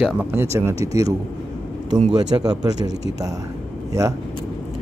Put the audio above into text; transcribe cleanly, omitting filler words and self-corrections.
Makanya jangan ditiru. Tunggu aja kabar dari kita ya.